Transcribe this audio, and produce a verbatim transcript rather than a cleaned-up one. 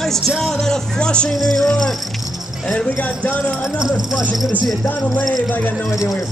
Nice job out of Flushing, New York. And we got Donna, another Flushing. Good to see you. Donna Lave, I got no idea where you're from.